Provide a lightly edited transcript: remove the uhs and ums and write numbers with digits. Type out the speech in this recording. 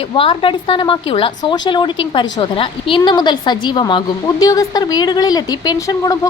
Ward അടിസ്ഥാനമാക്കിയുള്ള social auditing പരിശോധന ഇന്നു മുതൽ സജീവമാകും. ഉദ്യോഗസ്ഥർ വീടുകളിലെത്തി പെൻഷൻ.